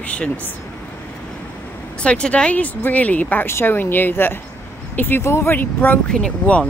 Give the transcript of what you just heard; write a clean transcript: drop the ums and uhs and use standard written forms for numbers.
So today is really about showing you that if you've already broken it once,